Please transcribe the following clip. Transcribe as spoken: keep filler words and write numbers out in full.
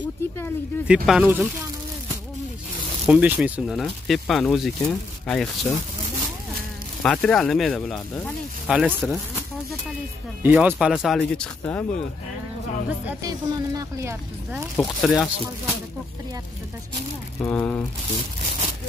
U tepalikni o'zi. Tepani o'zimi? O'n besh ming. o'n besh ming so'mdan, ha? Tepani o'zi ekan, ayiqcha. Material nima edi bularni? Polyester. Toza polyester. Yoz palasaligi chiqdi, ha bu. Biz atay buni nima qilyapmiz-da? To'qittiryapsizmi? Hozirda to'qtiryapmiz Toshkentda. Ha.